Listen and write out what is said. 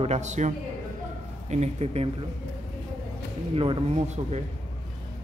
Oración en este templo. Lo hermoso que es.